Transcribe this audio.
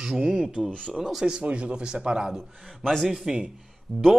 Juntos, eu não sei se foi junto ou foi separado, mas enfim,